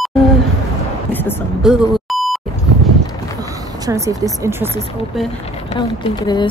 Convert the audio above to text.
This is some boo. I'm trying to see if this entrance is open. I don't think it is.